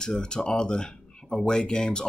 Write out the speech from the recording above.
To all the away games.